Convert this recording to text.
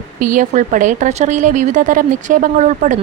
PF ഉൾപ്പെടെ ട്രഷറിയിലെ വിവിധതരം നിക്ഷേപങ്ങൾ ഉൾപ്പെടുന്നു.